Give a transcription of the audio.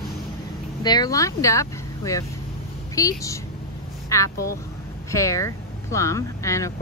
They're lined up. We have peach, apple, pear, plum, and of